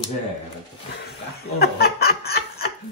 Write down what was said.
해. 깎어.